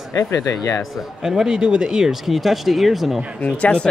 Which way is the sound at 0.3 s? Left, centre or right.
Left.